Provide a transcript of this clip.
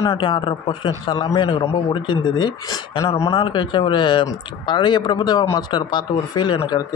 நாட்டியம் ஆடுற போர்ஷன்ஸ் எல்லாமே எனக்கு ரொம்ப பிடிச்சிருந்தது. ஏன்னா ரொம்ப நாள் கழிச்சு ஒரு பழைய பிரபுதேவா மாஸ்டர் பார்த்த ஒரு ஃபீல் எனக்கு கிடச்சிது.